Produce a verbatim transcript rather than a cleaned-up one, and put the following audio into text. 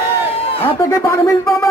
হাতে কি বার্মিজ?